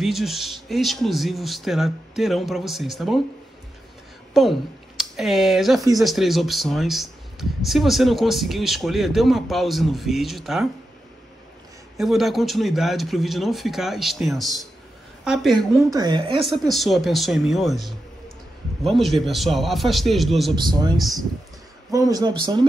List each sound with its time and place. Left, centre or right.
0.0 s speech: centre
4.3 s speech: centre
12.0 s speech: centre
15.9 s a man's voice: centre
16.4 s speech: centre
21.9 s a man's voice: centre